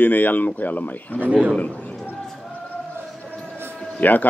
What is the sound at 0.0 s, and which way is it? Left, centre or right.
A man's voice, left.